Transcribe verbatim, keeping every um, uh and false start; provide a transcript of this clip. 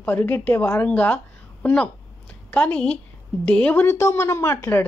పరుగెట్టే వారంగా ఉన్నాం. కానీ దేవునితో మనం మాట్లాడు.